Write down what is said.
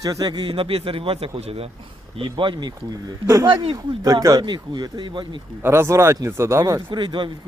Що це як і нап'ється, рибаться хоче, да? Їбать мій хуй, блядь. Давай мій хуй, да. Їбать мій хуй, это їбать мій хуй. Развратница, да, Макс? Відкурить, давай.